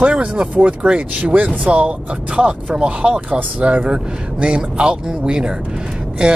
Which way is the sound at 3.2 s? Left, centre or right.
Right.